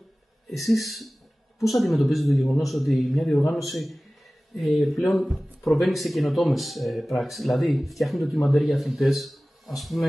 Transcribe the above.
Εσείς πώς αντιμετωπίζετε το γεγονός ότι μια διοργάνωση πλέον προβαίνει σε καινοτόμες πράξεις, δηλαδή φτιάχνει ντοκιμαντέρ για αθλητές, ας πούμε;